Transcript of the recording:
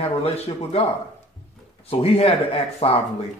Have a relationship with God. So he had to act sovereignly.